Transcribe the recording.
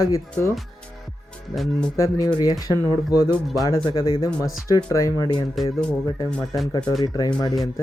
ಆಗಿತ್ತು. ನನ್ನ ಮುಖದ ನೀವು ರಿಯಾಕ್ಷನ್ ನೋಡ್ಬೋದು, ಭಾಳ ಸಖತ್ತಾಗಿದೆ. ಮಸ್ಟ್ ಟ್ರೈ ಮಾಡಿ ಅಂತ ಇದು. ಹೋಗೋ time mutton katori try ಮಾಡಿ ಅಂತ.